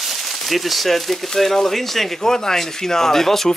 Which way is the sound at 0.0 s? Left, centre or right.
Centre.